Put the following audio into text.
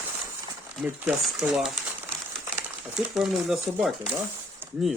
Миття скла. А тут, певно, для собаки, так? Да? Ні.